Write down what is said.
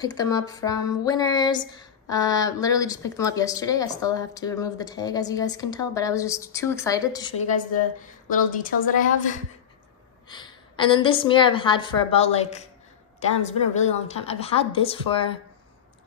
Picked them up from Winners. Literally just picked them up yesterday. I still have to remove the tag, as you guys can tell, but I was just too excited to show you guys the little details that I have. And then this mirror I've had for about like, damn, it's been a really long time. I've had this for